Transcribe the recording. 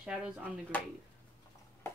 Shadows on the Grave.